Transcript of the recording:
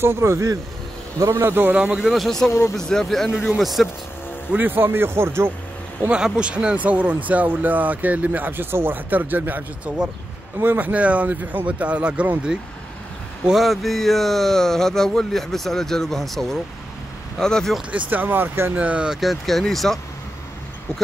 Centre-ville ضربنا دوره، ما قدرناش نصوروا بزاف لأنه اليوم السبت و les familles يخرجوا وما حبوش حنا نصوروا نساء، ولا كاين اللي ما يحبش يتصور، حتى الرجال ما يحبش يتصور. المهم حنا يعني في حومه تاع la Grande Rue، وهذه هذا هو اللي يحبس على جالو باه نصوروا. هذا في وقت الاستعمار كانت كنيسة.